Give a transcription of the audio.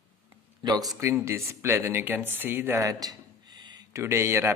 Lock screen display, then you can see that today year.